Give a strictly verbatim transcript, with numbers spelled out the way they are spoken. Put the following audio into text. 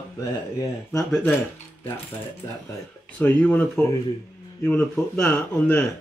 There, yeah. That bit there. That bit, that bit. So you want to put, you want to put that on there.